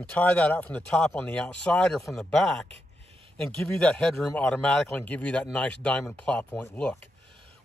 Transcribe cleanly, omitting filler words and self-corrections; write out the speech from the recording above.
Tie that out from the top on the outside or from the back and give you that headroom automatically and give you that nice diamond Plowpoint look.